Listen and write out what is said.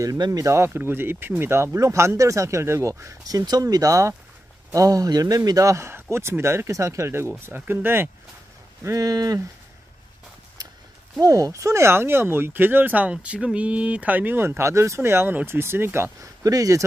열매입니다. 그리고 이제 잎입니다. 물론 반대로 생각해야 되고, 신초입니다. 열매입니다. 꽃입니다. 이렇게 생각해야 되고. 자, 근데 뭐 순의 양이야. 뭐 계절상 지금 이 타이밍은 다들 순의 양은 올 수 있으니까. 그래 이제.